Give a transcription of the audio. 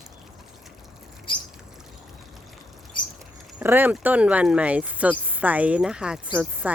เริ่มต้นวันใหม่สดใสนะคะ สดใส